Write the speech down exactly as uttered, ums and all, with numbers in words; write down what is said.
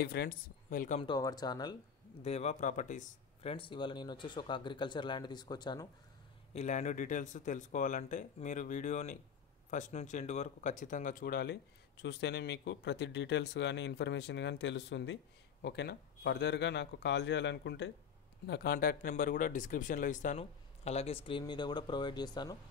Hi friends, welcome to our channel Deva Properties. Friends, ఇవాళ నేను వచ్చేసి ఒక అగ్రికల్చర్ ల్యాండ్ తీసుకొచ్చాను. ఈ ల్యాండ్ డీటెయిల్స్ తెలుసుకోవాలంటే మీరు వీడియోని ఫస్ట్ నుంచి ఎండ్ వరకు ఖచ్చితంగా చూడాలి. చూస్తేనే మీకు ప్రతి డీటెయిల్స్ కానీ ఇన్ఫర్మేషన్ కానీ తెలుస్తుంది. ఓకేనా? ఫర్దర్గా నాకు కాల్ చేయాలనుకుంటే నా కాంటాక్ట్ నెంబర్ కూడా డిస్క్రిప్షన్లో ఇస్తాను, అలాగే స్క్రీన్ మీద కూడా ప్రొవైడ్ చేస్తాను.